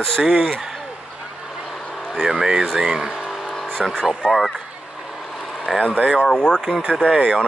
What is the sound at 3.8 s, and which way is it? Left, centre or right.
Speech, centre.